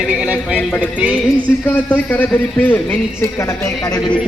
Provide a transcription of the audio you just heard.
கருவிகளை பயன்படுத்தி மின் சிக்கனத்தை கடைபிடிப்பீர். மின் சிக்கனத்தை கடைபிடிப்பீர்.